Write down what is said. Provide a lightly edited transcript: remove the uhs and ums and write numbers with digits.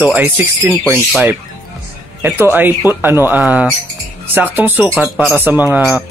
Ito ay 16.5. Ito ay saktong sukat para sa mga